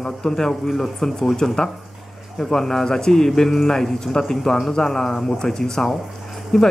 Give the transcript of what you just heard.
Nó tuân theo quy luật phân phối chuẩn tắc. Thế còn giá trị bên này thì chúng ta tính toán nó ra là 1,96. Như vậy.